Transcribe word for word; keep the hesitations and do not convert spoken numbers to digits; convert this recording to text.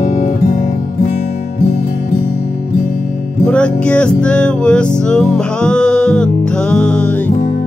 But I guess there were some hard times.